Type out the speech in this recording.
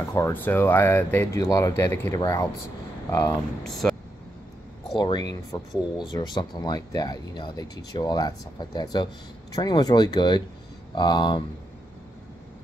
Card. So they do a lot of dedicated routes. So chlorine for pools or something like that. You know, they teach you all that stuff like that. So training was really good.